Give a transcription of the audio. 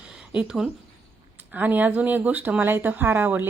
इथून. आणि अजून एक गोष्ट मला इथं फार आवडली.